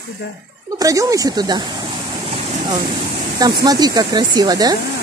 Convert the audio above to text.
Ну, пройдем еще туда. Там смотри, как красиво, да?